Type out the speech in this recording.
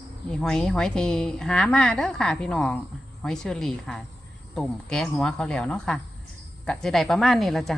นี่หอยที่หามาเด้อค่ะ พี่น้อง หอยเชอรี่ค่ะ ต้มแกะหัวเขาแล้วเนาะค่ะ ก็จะได้ประมาณนี้ละจ้ะ